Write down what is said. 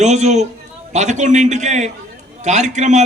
రోజు 11ంటికే కార్యక్రమాలు.